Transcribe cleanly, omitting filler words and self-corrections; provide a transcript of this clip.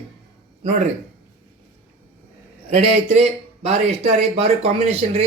ನೋಡ್ರಿ, ರೆಡಿ ಐತ್ರಿ. ಭಾರಿ ಇಷ್ಟ ರೀ, ಭಾರಿ ಕಾಂಬಿನೇಷನ್ ರೀ.